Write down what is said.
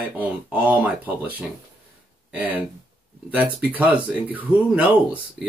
I own all my publishing. And that's because, and who knows,